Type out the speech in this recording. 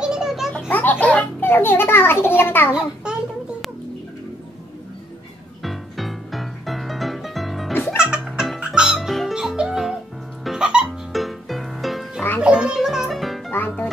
Bakit? Lugi, huwag ka tumawa kasi tigilan mo yung tawa mo. 1, 2, 1, 2.